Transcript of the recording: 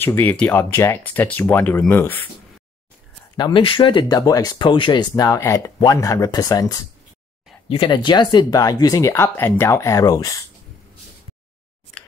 With the object that you want to remove. Now make sure the double exposure is now at 100%. You can adjust it by using the up and down arrows.